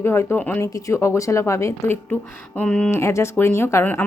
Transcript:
হয়তো অনেক কিছু অগোছালো পাবে, তো একটু অ্যাডজাস্ট করে নিও, কারণ।